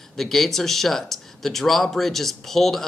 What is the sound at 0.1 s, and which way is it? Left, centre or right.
Speech, centre.